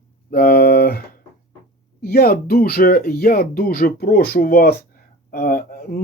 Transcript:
Я дуже прошу вас.